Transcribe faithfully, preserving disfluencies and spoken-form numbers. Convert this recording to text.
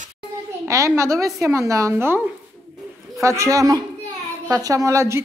Eh, ma dove stiamo andando? Facciamo, facciamo la gita.